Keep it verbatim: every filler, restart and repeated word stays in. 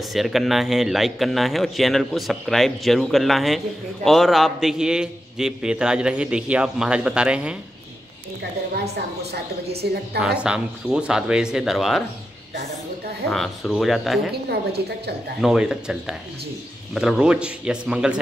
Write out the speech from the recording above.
Share करना है, like करना है और चैनल को सब्सक्राइब जरूर करना है। और आप देखिए ये पेतराज रहे, देखिए आप महाराज बता रहे हैं इनका दरबार शाम को सात बजे से लगता है। हाँ, शाम को सात बजे से दरबार प्रारंभ होता है। हाँ, शुरू हो जाता है, नौ बजे तक चलता है। नौ बजे तक चलता है जी। मतलब रोज या मंगल।